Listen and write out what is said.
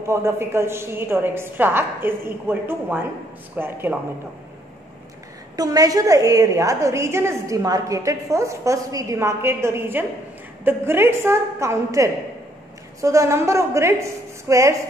Topographical sheet or extract is equal to 1 square kilometer. To measure the area, the region is demarcated first. First we demarcate the region. The grids are counted. So the number of grids, squares